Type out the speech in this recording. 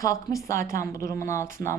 Kalkmış zaten bu durumun altından.